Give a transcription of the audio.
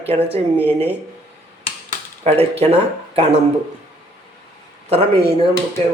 ചെമ്മീൻ, കടയ്ക്കണ കണമ്പ്. ഇത്ര മീൻ നമുക്ക്.